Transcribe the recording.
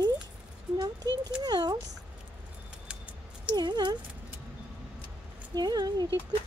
Nothing else. Yeah. Yeah, you did good.